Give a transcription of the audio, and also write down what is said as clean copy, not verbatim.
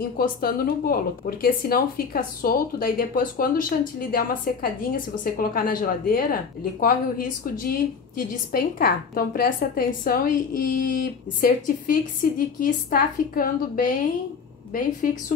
encostando no bolo, porque senão fica solto, daí depois quando o chantilly der uma secadinha, se você colocar na geladeira, ele corre o risco de despencar. Então preste atenção e certifique-se de que está ficando bem, bem fixo.